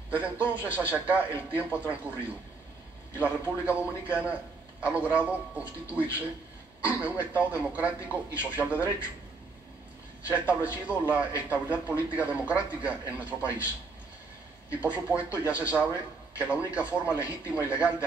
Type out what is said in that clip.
Desde entonces hacia acá el tiempo ha transcurrido y la República Dominicana ha logrado constituirse en un Estado democrático y social de derecho. Se ha establecido la estabilidad política democrática en nuestro país. Y por supuesto ya se sabe que la única forma legítima y legal de